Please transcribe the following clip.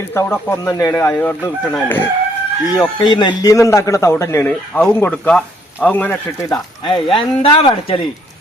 തവിടൊക്കെ ഒന്ന് തന്നെയാണ്, അയോർന്ന് കിട്ടണ ഈ ഒക്കെ ഈ നെല്ലിന്ന് ഉണ്ടാക്കുന്ന തവിട് തന്നെയാണ്. അതും കൊടുക്കുക. അതും ഇങ്ങനെ ഇട്ടിട്ട് ഇതാ. എന്താ പഠിച്ചല്?